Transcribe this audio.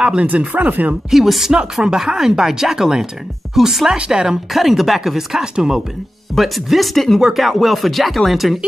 Goblins in front of him, he was snuck from behind by Jack-O-Lantern, who slashed at him, cutting the back of his costume open. But this didn't work out well for Jack-O-Lantern.